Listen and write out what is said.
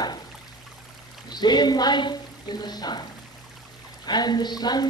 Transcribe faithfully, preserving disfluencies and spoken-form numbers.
The same light in the sun. And the sun.